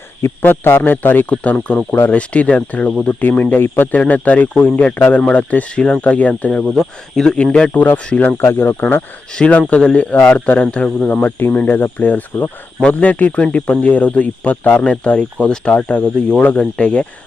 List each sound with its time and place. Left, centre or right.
0.2 s speech: left
1.5 s speech: centre
6.7 s speech: centre
8.5 s speech: left
9.3 s speech: centre